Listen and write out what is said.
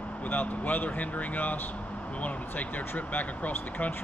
without the weather hindering us. We want them to take their trip back across the country.